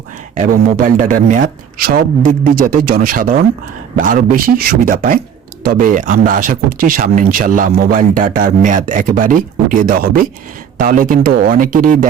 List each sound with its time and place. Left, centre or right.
0.3 s speech: right